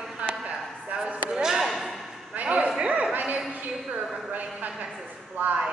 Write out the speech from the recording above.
Contacts. That was really nice. My new cue for running contacts is fly.